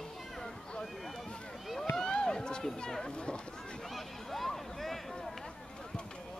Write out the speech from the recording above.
Etter spillesaken.